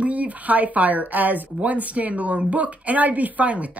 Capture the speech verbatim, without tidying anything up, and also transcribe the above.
Leave Highfire as one standalone book, and I'd be fine with that.